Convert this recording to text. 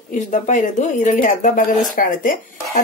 ಇಷ್ಟು ದಪ್ಪ ಇರೋದು, ಇದರಲ್ಲಿ ಅರ್ಧ ಭಾಗದಷ್ಟು ಕಾಣುತ್ತೆ.